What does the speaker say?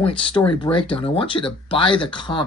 Story breakdown. I want you to buy the comic.